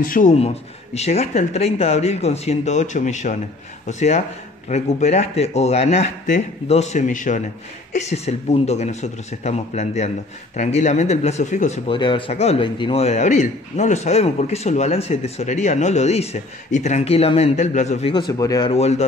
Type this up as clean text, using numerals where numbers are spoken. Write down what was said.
Insumos. Y llegaste al 30 de abril con 108 millones. O sea, recuperaste o ganaste 12 millones. Ese es el punto que nosotros estamos planteando. Tranquilamente el plazo fijo se podría haber sacado el 29 de abril. No lo sabemos porque eso el balance de tesorería no lo dice. Y tranquilamente el plazo fijo se podría haber vuelto a